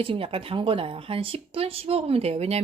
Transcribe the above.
지금 약간 담궈놔요. 한 10분, 15분 돼요. 왜냐면